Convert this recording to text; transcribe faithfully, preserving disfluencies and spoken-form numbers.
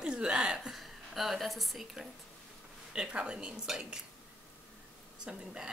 What is that? Oh, that's a secret. It probably means like something bad.